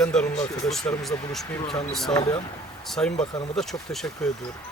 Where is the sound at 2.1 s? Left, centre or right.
Centre.